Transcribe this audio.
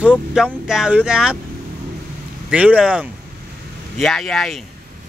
Thuốc chống cao huyết áp, tiểu đường, dạ dày.